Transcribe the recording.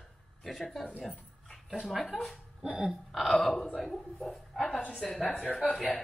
Get your cup, yeah. That's my cup? Mm-mm. Oh, I was like, what the fuck? I thought you said that's your cup, yeah.